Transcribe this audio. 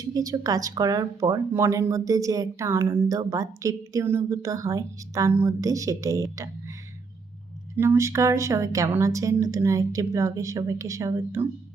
কিছু কাজ করার পর মনের মধ্যে যে একটা আনন্দ বা তৃপ্তি অনুভূত হয়, তার মধ্যে সেটাই এটা। নমস্কার, সবাই কেমন আছেন? নতুন আরেকটি ব্লগে সবাইকে স্বাগত।